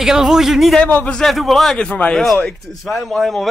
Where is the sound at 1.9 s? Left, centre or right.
Centre.